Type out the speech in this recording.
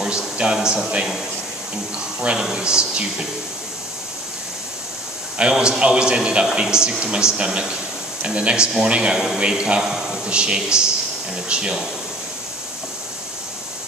Or done something incredibly stupid. I almost always ended up being sick to my stomach, and the next morning I would wake up with the shakes and a chill.